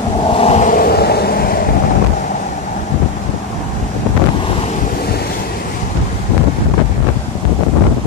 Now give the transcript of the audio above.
(no speech)